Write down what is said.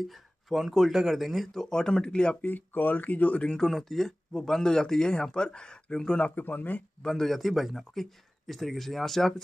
Phone को उल्टा कर देंगे तो ऑटोमेटिकली आपकी कॉल की जो रिंगटोन होती है वो बंद हो जाती है। यहाँ पर रिंगटोन आपके फ़ोन में बंद हो जाती है बजना। ओके, इस तरीके से यहाँ से आप।